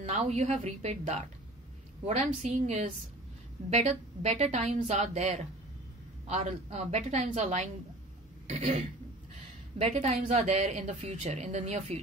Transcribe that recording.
Now you have repaid that. What I'm seeing is better times are there. Better times are lying. Better times are there in the future, in the near future.